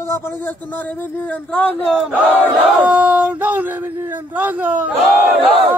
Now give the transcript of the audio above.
పనిచేస్తున్న రెవెన్యూ యంత్రాంగం, down revenue యంత్రాంగం.